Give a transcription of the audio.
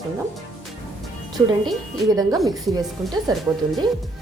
చూడండి, ఈ విధంగా మిక్సీ వేసుకుంటే సరిపోతుంది.